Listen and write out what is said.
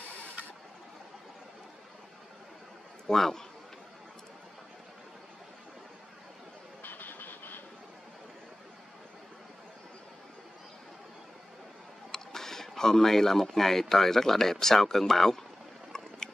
Wow. Hôm nay là một ngày trời rất là đẹp sau cơn bão.